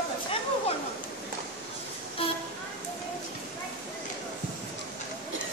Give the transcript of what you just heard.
And move on.